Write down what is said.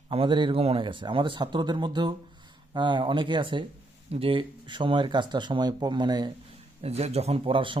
আমাদের এরকম অনেক আছে। আমাদের ছাত্রদের মধ্যেও অনেকে আছে যে সময়ের কাজটা সময় মানে যে যখন পড়ার সময়।